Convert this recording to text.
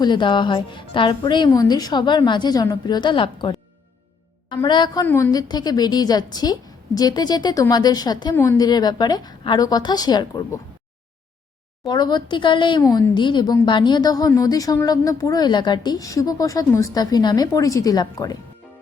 খুলে দেওয়া হয়। তারপরে এই মন্দির সবার মাঝে জনপ্রিয়তা লাভ করে। আমরা এখন মন্দির থেকে বেরিয়ে যাচ্ছি। যেতে যেতে তোমাদের সাথে মন্দিরের ব্যাপারে আরও কথা শেয়ার করব। পরবর্তীকালে এই মন্দির এবং বানিয়াদহ নদী সংলগ্ন পুরো এলাকাটি শিবপ্রসাদ মুস্তাফি নামে পরিচিতি লাভ করে।